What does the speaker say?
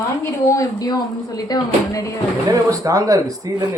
வாங்கிடுவோம் எப்படியும் அப்படின்னு சொல்லிட்டு அவங்க முன்னாடியே எல்லாமே ரொம்ப ஸ்ட்ராங்கா இருக்கு. ஸ்டீல்.